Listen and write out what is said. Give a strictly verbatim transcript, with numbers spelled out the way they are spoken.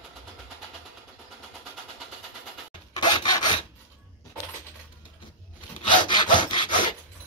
(no speech)